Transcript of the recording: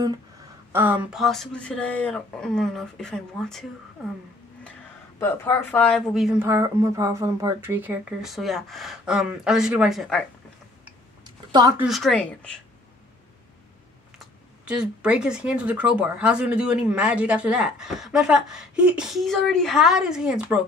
Possibly today. I don't know if I want to. But part 5 will be even more powerful than part 3 characters. So yeah. I'm just gonna write it. Alright. Doctor Strange. Just break his hands with a crowbar. How's he gonna do any magic after that? Matter of fact, he's already had his hands broken.